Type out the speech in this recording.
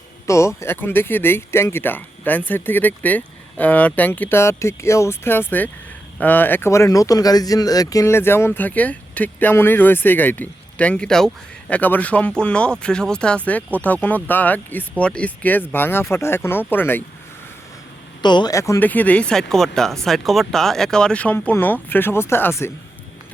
তো এখন দেখিয়ে দেই ট্যাঙ্কিটা। ডাইন সাইড থেকে দেখতে ট্যাঙ্কিটা ঠিক এ অবস্থায় আছে। একেবারে নতুন গাড়ি কিনলে যেমন থাকে ঠিক তেমনই রয়েছে এই গাড়িটি। ট্যাঙ্কিটাও একেবারে সম্পূর্ণ ফ্রেশ অবস্থায় আছে, কোথাও কোনো দাগ, স্পট, স্কেচ, ভাঙা ফাটা এখনও পড়ে নাই। তো এখন দেখিয়ে দিই সাইড কভারটা। সাইড কভারটা একেবারে সম্পূর্ণ ফ্রেশ অবস্থায় আছে।